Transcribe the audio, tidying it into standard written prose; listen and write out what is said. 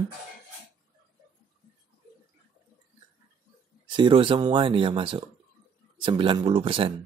Zero semua ini ya masuk 90%.